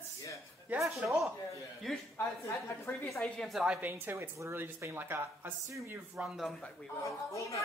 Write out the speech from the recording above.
Yeah. Yeah, sure. Yeah. At previous AGMs that I've been to, it's literally just been like a, assume you've run them, but we will. Well, no.